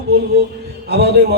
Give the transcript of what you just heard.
বলবো আমাদের।